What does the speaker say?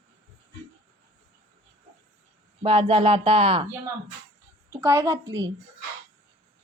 बाद झाला आता. तू काय घातली?